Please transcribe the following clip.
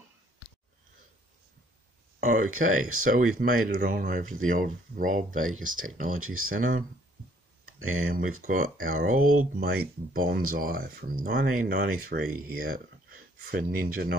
Okay, so we've made it on over to the old Rob Vegas Technology Center, and we've got our old mate Bonsai from 1993 here for Ninja.